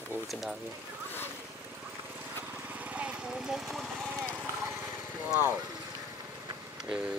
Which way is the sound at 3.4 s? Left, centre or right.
Centre.